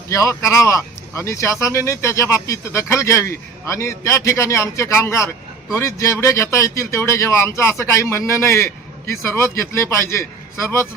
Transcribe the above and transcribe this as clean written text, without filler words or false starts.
घ्यावा करावा आणि शासनाने त्याच्या बाबतीत दखल घ्यावी आणि त्या ठिकाणी आमचे कामगार त्वरित जेवढे घेता येतील तेवढे घ्यावा. आमचं असं काही म्हणणं नाही आहे की सर्वच घेतले पाहिजे, सर्वच.